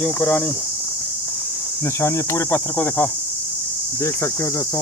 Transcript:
पुरानी निशानी है, पूरे पत्थर को दिखा, देख सकते हो दोस्तों।